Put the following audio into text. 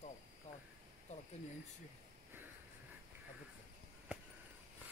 到了更年期，还不止。